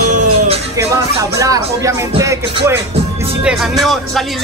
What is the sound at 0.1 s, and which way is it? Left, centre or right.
Music, right.